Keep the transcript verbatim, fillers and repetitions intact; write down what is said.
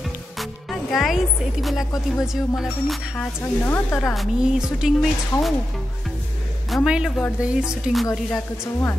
Guys, यति बेला कति बज्यो मलाई पनि थाहा छैन, तर हामी सुटिङमै छौँ, रमाइलो गर्दै सुटिङ गरिरहेको छौँ।